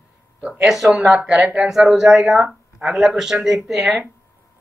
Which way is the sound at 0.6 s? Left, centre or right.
Centre.